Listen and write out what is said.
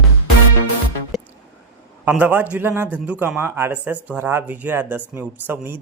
અમદાવાદ જિલ્લાના ધંધુકામાં આરએસએસ દ્વારા વિજયાદશમી ઉત્સવની.